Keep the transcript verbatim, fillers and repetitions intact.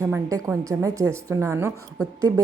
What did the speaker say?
అంటే కొంచెమే చేస్తున్నాను. ఉత్తి.